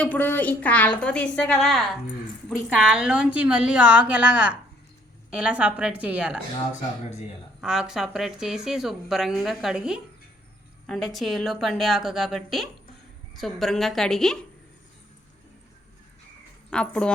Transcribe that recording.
ఇప్పుడు ఈ కాళ్ళతో తీస్తే కదా, ఇప్పుడు ఈ కాళ్ళలోంచి మళ్ళీ ఆకు ఎలాగా ఇలా సపరేట్ చేయాలి. ఆకు సపరేట్ చేయాలి. ఆకు సపరేట్ చేసి శుభ్రంగా కడిగి, అంటే చేలో పండే ఆకు కాబట్టి శుభ్రంగా కడిగి అప్పుడు.